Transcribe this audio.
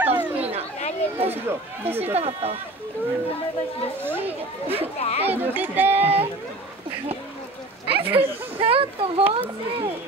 大きいな。年痛かったわ。手どけて。ちょっと帽子。